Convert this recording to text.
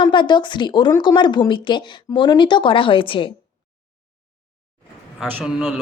সম্পাদক শ্রী অরুণ কুমার ভৌমিককে মনোনীত করা হয়েছে। আসন্ন।